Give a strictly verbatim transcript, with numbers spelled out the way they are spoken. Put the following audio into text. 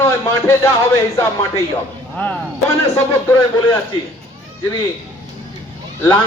মাঠে যা হবে হিসাব মাঠেই হবে। মানে শপথ করে বলে যাচ্ছি, যিনি।